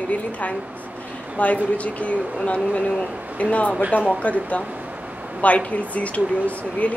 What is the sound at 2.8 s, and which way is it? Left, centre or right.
Speech, centre.